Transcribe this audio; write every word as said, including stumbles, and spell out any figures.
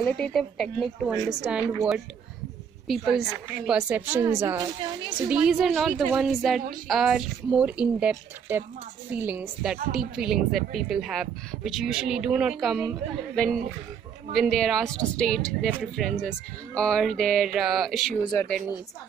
Qualitative technique to understand what people's perceptions are. So these are not the ones that are more in-depth depth feelings, that deep feelings that people have, which usually do not come when, when they are asked to state their preferences or their, uh, issues or their needs.